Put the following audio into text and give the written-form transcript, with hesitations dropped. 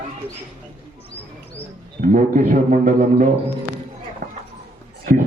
లోకేశ్వర్ మండలంలో.